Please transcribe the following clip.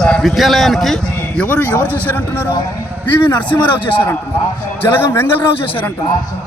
విద్యాలయానికి ఎవరు చేశారంటున్నారు? పివి నరసింహారావు చేశారంటున్నారు, జలగం వెంగళరావు చేశారంటున్నారు.